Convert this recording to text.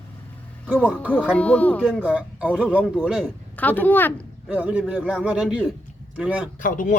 คือว่า คือคันบ่รู้เก่งก็เอาทั้งสองตัวเลย เข้าทุกงวด เออ มันจะเป็นเลขล่างมาทันที นั่นล่ะ เข้าทุกงวด